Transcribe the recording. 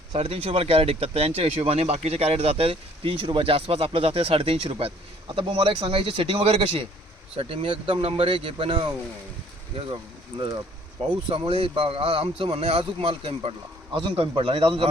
350 रुपयाला कॅरेट विकतात. त्यांच्या हिशोबाने बाकीचे कॅरेट जात आहे 300 रुपयाच्या आसपास, आपलं जाते 350 रुपयात. आता भाऊ, मला एक सांगायची, सेटिंग वगैरे कशी आहे? साठी मी एकदम नंबर एक आहे, पण पावसामुळे आमचं म्हणणं आहे अजून माल कमी पडला. अजून कमी पडला नाही अजून.